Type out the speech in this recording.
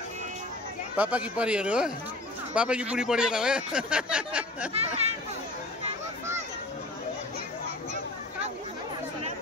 पापा की परीहरू हो, पापा की बुढी परी यता भयो।